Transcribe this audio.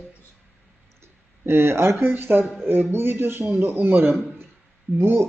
Arkadaşlar, bu video sonunda umarım bu